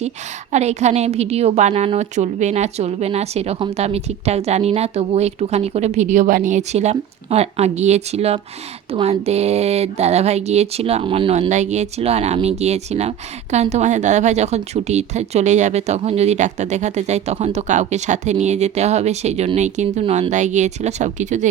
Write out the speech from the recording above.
আর এখানে ভিডিও বানানো চলবে না চলবে না সেরকম তো আমি ঠিকঠাক জানি না, তবুও একটুখানি করে ভিডিও বানিয়েছিলাম। আর গিয়েছিলাম, তোমাদের দাদাভাই গিয়েছিল, আমার নন্দাই গিয়েছিল আর আমি গিয়েছিলাম। কারণ তোমাদের দাদাভাই যখন ছুটি চলে যাবে তখন যদি ডাক্তার দেখাতে যাই তখন তো কাউকে সাথে নিয়ে যেতে হবে, সেই জন্যই কিন্তু নন্দাই গিয়েছিল সব কিছু।